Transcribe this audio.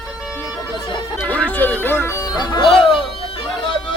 Vur içeri vur. Vur.